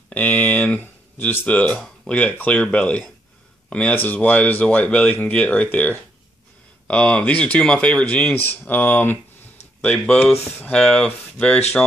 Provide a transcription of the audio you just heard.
And just look at that clear belly. I mean, that's as white as the white belly can get right there. These are two of my favorite genes. They both have very strong.